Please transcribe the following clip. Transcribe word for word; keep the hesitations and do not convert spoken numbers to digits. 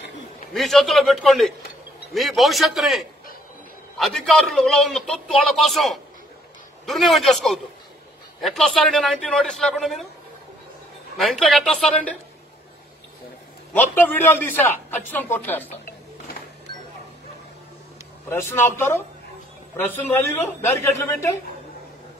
మీ చేతుల్లో పెట్టుకోండి. మీ భవిష్యత్తుని అధికారులలో ఉన్న తొత్తు వాళ్ళ కోసం దుర్వినియోగం చేసుకోవద్దు. ఎట్లా వస్తారండి నా ఇంటి నోటీస్ లేకుండా మీరు నా ఇంట్లోకి ఎట్లా వస్తారండి? మొత్తం వీడియోలు తీసా, ఖచ్చితంగా కోర్టులో వేస్తా. ప్రెస్ ఆపుతారు, ప్రెస్ రాలీలు బ్యారికేడ్లు పెట్టి.